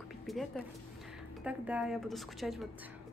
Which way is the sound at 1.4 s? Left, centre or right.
Centre.